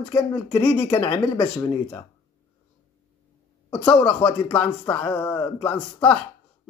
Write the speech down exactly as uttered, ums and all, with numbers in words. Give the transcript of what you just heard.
كان الكريدي كنعمل باش بنيتها. تصور اخواتي نطلع نسطح نطلع نسطح.